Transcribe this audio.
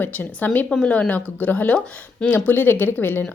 వచ్చెను. సమీపంలో ఉన్న ఒక గృహలో పులి దగ్గరికి వెళ్ళాను.